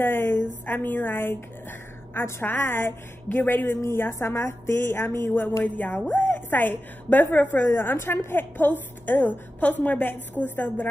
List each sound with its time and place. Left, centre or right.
0.0 s a woman's voice: left